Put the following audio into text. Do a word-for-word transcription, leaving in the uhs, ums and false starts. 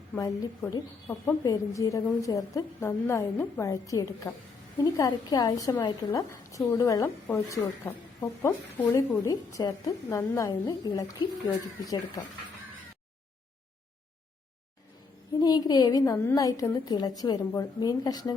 മല്ലിപ്പൊടി, ഒപ്പം പെരുംജീരകവും ചേർത്ത് നന്നായൊന്ന് വഴറ്റിയെടുക്കാം. ഇനി കറിക്ക് ആവശ്യമായിട്ടുള്ള ചൂടുവെള്ളം ഒഴിച്ചു കൊടുക്കാം. ഒപ്പം പുളി കൂടി ചേർത്ത് നന്നായൊന്ന് ഇളക്കി യോജിപ്പിച്ചെടുക്കാം. ഇനി ഈ ഗ്രേവി നന്നായിട്ടൊന്ന് തിളച്ച് വരുമ്പോൾ മീൻ കഷ്ണങ്ങൾ.